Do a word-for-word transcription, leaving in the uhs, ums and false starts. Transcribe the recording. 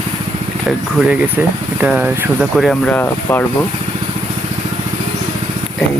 এটা ঘুরে গেছে, এটা সোজা করে আমরা পারবো। এই।